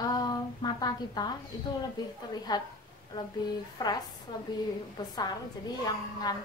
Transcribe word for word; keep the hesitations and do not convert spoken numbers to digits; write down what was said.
Uh, mata kita itu lebih terlihat lebih fresh, lebih besar. Jadi yang ngantuk.